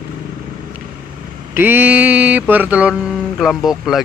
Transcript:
Di Pertelon Klampok lagi.